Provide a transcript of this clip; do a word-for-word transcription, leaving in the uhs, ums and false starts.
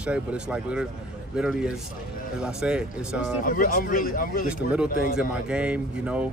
Shape, but it's like literally, literally as, as I said, it's uh, I'm, re- I'm really, I'm really just the little things in my game, you know.